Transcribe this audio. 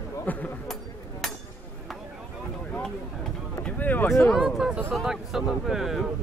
Nie było, co to tak, co to było?